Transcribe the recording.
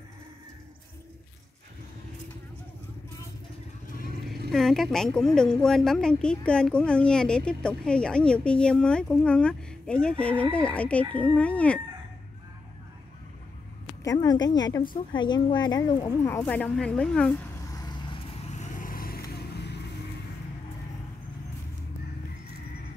Các bạn cũng đừng quên bấm đăng ký kênh của Ngân nha, để tiếp tục theo dõi nhiều video mới của Ngân á, để giới thiệu những cái loại cây kiểng mới nha. Cảm ơn cả nhà trong suốt thời gian qua đã luôn ủng hộ và đồng hành với Ngân.